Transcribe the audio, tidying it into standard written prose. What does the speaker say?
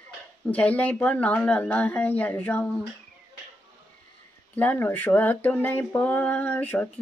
Ntshe leej puab no lawm los hais yam zoo. Lawv num suav tub neeb puab suav.